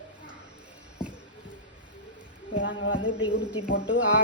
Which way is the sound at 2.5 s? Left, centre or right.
Left.